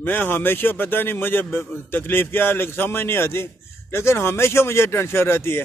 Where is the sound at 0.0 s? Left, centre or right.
Left.